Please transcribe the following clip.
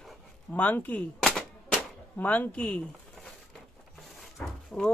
Monkey, monkey. O.